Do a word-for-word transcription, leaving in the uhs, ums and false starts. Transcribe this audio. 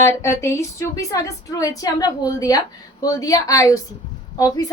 তেইশ চব্বিশ আগস্ট রয়েছে আমরা হলদিয়া হলদিয়া আইওসি অফিস।